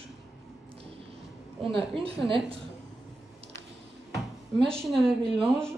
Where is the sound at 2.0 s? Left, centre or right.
Centre.